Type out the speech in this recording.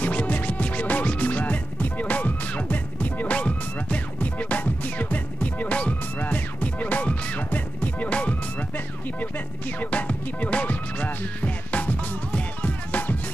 Keep your head, keep your head, keep your head, keep your head, keep your head, keep your head, keep your head, keep your head, keep your head, keep your head, keep your head.